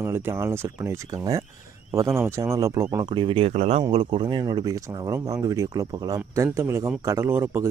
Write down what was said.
அழுத்தி ஆன்ல செட் பண்ணி வச்சுக்கோங்க. அப்போ தான் நம்ம சேனலில் அப்லோட் பண்ணக்கூடிய வீடியோக்களெல்லாம் உங்களுக்கு உடனே நோட்டிஃபிகேஷன் வரும். வாங்க வீடியோக்குள்ளே போகலாம். தென் தமிழகம் கடலோர பகுதி.